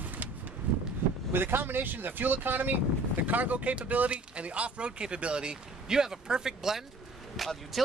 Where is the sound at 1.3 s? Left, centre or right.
Right.